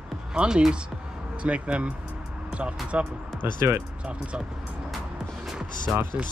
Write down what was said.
On these to make them soft and supple. Let's do it. Soft and supple. Soft and